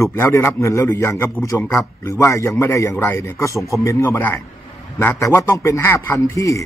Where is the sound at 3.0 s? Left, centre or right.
Left.